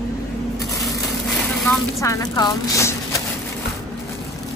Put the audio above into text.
Bundan bir tane kalmış.